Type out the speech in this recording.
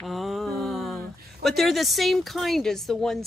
But they're the same kind as the ones.